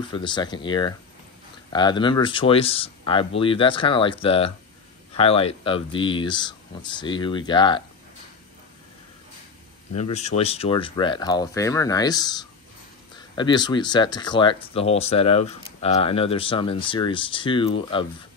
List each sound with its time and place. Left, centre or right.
0.1 s speech: centre
9.9 s speech: centre